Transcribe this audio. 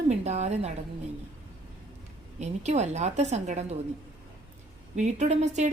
മിണ്ടാതെ നടന്നു നീങ്ങി. എനിക്ക് വല്ലാത്ത സങ്കടം തോന്നി. വീട്ടുടമസ്ഥയുടെ